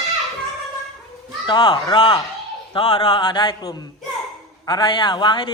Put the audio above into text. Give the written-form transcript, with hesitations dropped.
ตอรอตอรอได้กลุ่ม อะไรอ่ะวางให้ดี.